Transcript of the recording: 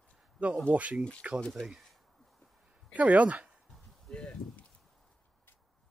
Not a washing kind of thing. Carry on. Yeah.